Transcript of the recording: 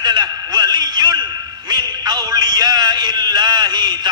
Adalah waliyun min awliyaillahi.